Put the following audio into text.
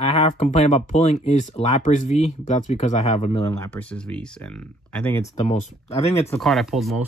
I have complained about pulling is Lapras V. But that's because I have a million Lapras Vs, and I think it's the most. I think it's the card I pulled most.